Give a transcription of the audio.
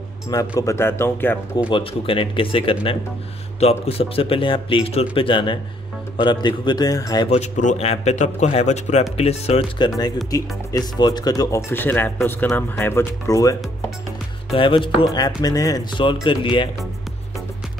मैं आपको बताता हूँ कि आपको वॉच को कनेक्ट कैसे करना है। तो आपको सबसे पहले यहाँ प्ले स्टोर पे जाना है और आप देखोगे तो यहाँ high watch pro app है। तो आपको high watch pro app के लिए सर्च करना है, क्योंकि इस वॉच का जो ऑफिशियल ऐप है उसका नाम high watch pro है। तो high watch pro app मैंने इंस्टॉल कर लिया है।